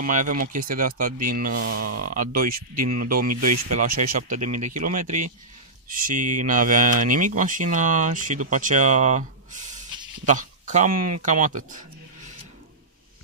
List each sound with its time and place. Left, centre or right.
0.0 s speech: right
1.7 s mantra: right
2.1 s speech: right
3.3 s mantra: right
4.7 s speech: right